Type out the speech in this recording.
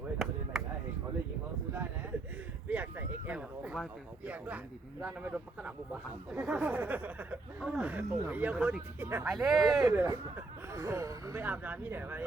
เฮ้ยแต่ไม่ได้ใหม่นะเห็นเขาเลยยิงเขาสู้ได้นะ ไม่อยากใส่ XL ว่า เปียกด้วย ด้านนั้นไม่โดนพักสนามบุบ โอ้ยยังโคตรเปียก ไปเลย โอ้โหมึงไปอาบน้ำที่ไหนมา